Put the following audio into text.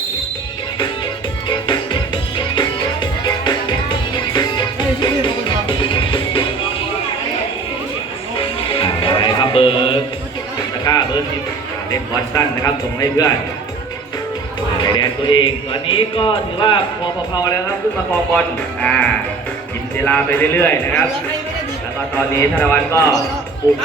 อะไรครับเบอร์ ตะกร้าเบอร์10เล่นบอลสั้นนะครับส่งให้เพื่อน ในแดนตัวเองตอนนี้ก็ถือว่าพอเพาๆแล้วครับขึ้นมาครองบอล กินเวลาไปเรื่อยๆนะครับ แล้วก็ตอนนี้ธนวัฒน์ก็บุก